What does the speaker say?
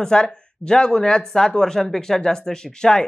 नुसार ज्या गुन्ह्यात 7 वर्षांपेक्षा जास्त शिक्षा आहे.